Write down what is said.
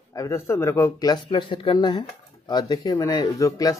अभी दोस्तों मेरे को clutch plate set करना है और देखिए मैंने जो क्लच